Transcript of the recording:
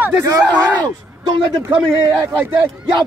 This is our house. Don't let them come in here and act like that. Y'all.